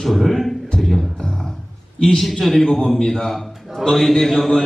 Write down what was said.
를 드렸다. 20절 읽어봅니다. 너희 대적을.